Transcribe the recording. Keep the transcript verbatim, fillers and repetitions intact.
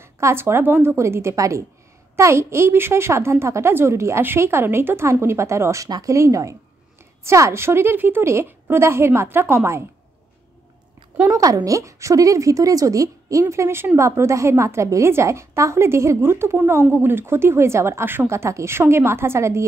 কাজ করা বন্ধ করে দিতে পারে। তাই এই বিষয়ে সাবধান থাকাটা জরুরি, আর সেই কারণেই তো থানকুনি পাতার রস না খেলেই নয়। চার, শরীরের ভিতরে প্রদাহের মাত্রা কমায়। কোনো কারণে শরীরের ভিতরে যদি ইনফ্লেমেশন বা প্রদাহের মাত্রা বেড়ে যায়, তাহলে দেহের গুরুত্বপূর্ণ অঙ্গগুলির ক্ষতি হয়ে যাওয়ার আশঙ্কা থাকে। সঙ্গে মাথা চাড়া দিয়ে।